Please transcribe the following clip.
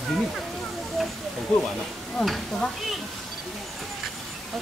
很会玩的。嗯，走吧。